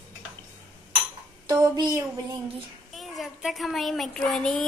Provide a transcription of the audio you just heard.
तो भी ये उबलेंगी। जब तक हमारी मैक्रोनी।